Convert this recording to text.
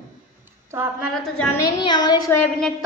তো আপনারা তো জানেনই আমাদের সয়াবিনের।